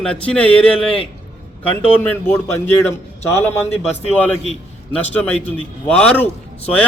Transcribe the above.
నచ్చిన ఏరియాలోనే cantonment board పనిచేయడం చాలామంది బస్తీ వాళ్ళకి నష్టం అవుతుంది. వారు.